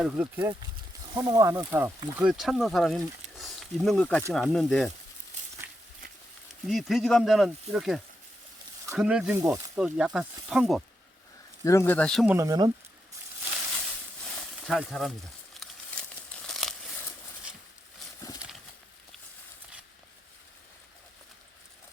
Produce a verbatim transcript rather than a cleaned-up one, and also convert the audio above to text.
그렇게 선호하는 사람, 뭐 그 찾는 사람이 있는 것 같지는 않는데, 이 돼지 감자는 이렇게 그늘진 곳, 또 약간 습한 곳 이런 데다 심어 놓으면은 잘 자랍니다.